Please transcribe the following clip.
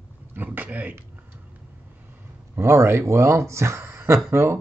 Okay. All right. Well,